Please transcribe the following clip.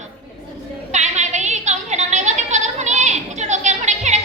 काय माय बाई, काऊन घेणार नाही व ते पदर म्हणे? तिच्या डोक्यावर म्हणे खेड्या.